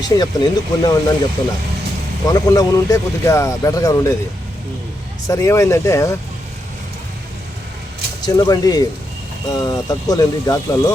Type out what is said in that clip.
విషయం చెప్తాను, ఎందుకు కొన్నామని చెప్తున్నా. కొనకుండా ఉంటే కొద్దిగా బెటర్గా ఉండేది. సరే, ఏమైందంటే చిన్న బండి తట్టుకోలేంది ఘాట్లలో.